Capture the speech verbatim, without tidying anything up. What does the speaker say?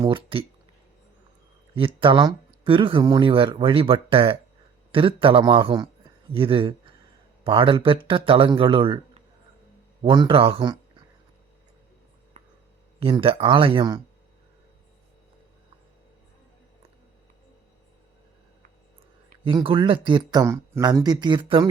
மூர்த்தி. இத்தலம் பிருகு முனிவர் வழிபட்ட திருத்தலமாகும். இது பாடல் பெற்ற தலங்களுள் ஒன்றாகும். இந்த ஆலயம் இங்குள்ள தீர்த்தம் நந்தி தீர்த்தம்.